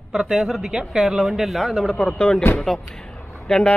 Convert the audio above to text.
പ്രത്യേകം ശ്രദ്ധിക്കാം, കേരള വണ്ടിയല്ല, നമ്മുടെ പുറത്തെ വണ്ടിയാണ് കേട്ടോ.